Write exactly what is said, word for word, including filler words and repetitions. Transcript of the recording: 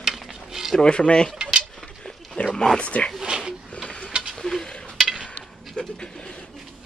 Get away from me. They're a monster.